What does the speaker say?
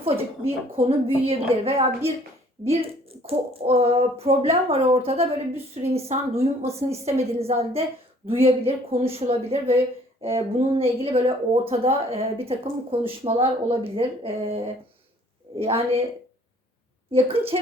Ufacık bir konu büyüyebilir veya bir problem var ortada, böyle bir sürü insan duymasını istemediğiniz halde duyabilir, konuşulabilir ve bununla ilgili böyle ortada bir takım konuşmalar olabilir. Yani yakın